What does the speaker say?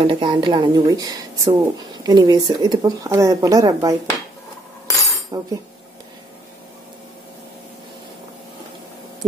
എന്റെ candle അണഞ്ഞുപോയി. So anyways ഇതിപ്പം അതേപോലെ റബ്ബായി പോകും. ഓക്കെ.